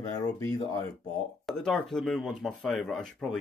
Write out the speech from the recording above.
Aerobie that I have bought. The Dark of the Moon one's my favourite. I should probably